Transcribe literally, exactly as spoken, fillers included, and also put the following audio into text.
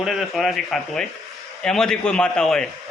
ચોરાસી ખાતું હોય એમાંથી કોઈ માતા હોય.